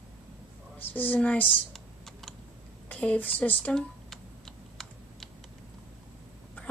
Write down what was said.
This is a nice cave system.